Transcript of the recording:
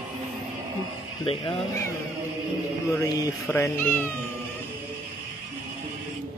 They are very friendly.